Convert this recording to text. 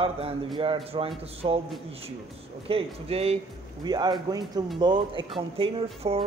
And we are trying to solve the issues. Okay, today we are going to load a container for